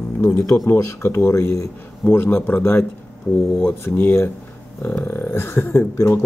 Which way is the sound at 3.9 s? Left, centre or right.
Left.